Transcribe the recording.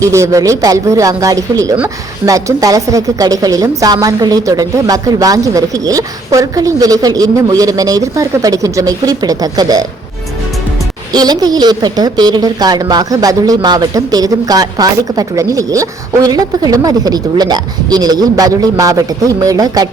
இதேவேளை பல்வேறு அங்காடிகளிலும் மற்றும் பலசரக்கு கடைகளிலும் சாமான்களை தொடர்ந்து மக்கள் வாங்கி வருகையில் பொருட்களின் விலைகள் இன்னும் உயரும் என எதிர்பார்க்கப்படுகின்றமை குறிப்பிடத்தக்கது. இலங்கையில் ஏற்பட்ட பேரிடர் காரணமாக பதுளை மாவட்டம் பெரிதும் பாதிக்கப்பட்டுள்ள நிலையில் உயிரிழப்புகளும் அதிகரித்துள்ளன. இந்நிலையில் பதுளை மாவட்டத்தை மீள